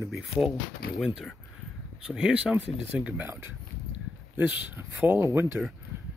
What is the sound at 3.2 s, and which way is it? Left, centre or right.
Speech, right.